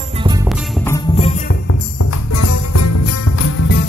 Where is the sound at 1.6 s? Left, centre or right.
Left.